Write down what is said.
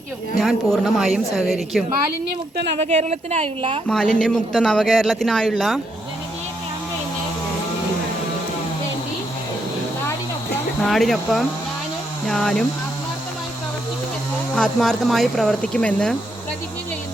ഞാൻ പൂർണ്ണമായും സഹകരിക്കും. മാലിന്യമുക്ത നവകേരളത്തിനായുള്ള മാലിന്യമുക്ത നവകേരളത്തിനായുള്ള ജനകീയ ക്യാമ്പയിന് വേണ്ടി നാടിനൊപ്പം നാടിനൊപ്പം ഞാനും ഞാനും ആത്മാർത്ഥമായി പ്രവർത്തിക്കുമെന്ന് ആത്മാർത്ഥമായി പ്രവർത്തിക്കുമെന്ന് പ്രതിജ്ഞ ചെയ്യുന്നു.